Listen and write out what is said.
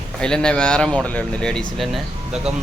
അതിൽ തന്നെ വേറെ മോഡലുകളുണ്ട് ലേഡീസിൽ തന്നെ. ഇതൊക്കെ.